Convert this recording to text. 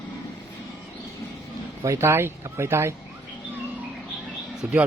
ไฟใต้ครับไฟใต้ สุดยอด